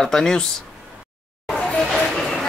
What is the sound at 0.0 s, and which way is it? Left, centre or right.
Speech, centre.